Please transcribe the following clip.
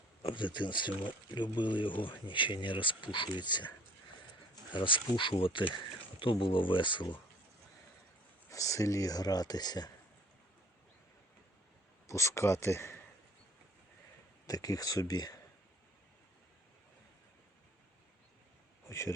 В дитинстві ми любили його, нічого не розпушується. Розпушувати, ото було весело. В селі гратися, пускати таких собі.